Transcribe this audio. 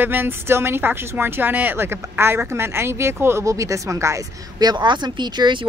Driven, still manufacturer's warranty on it. Like, if I recommend any vehicle, it will be this one, guys. We have awesome features. You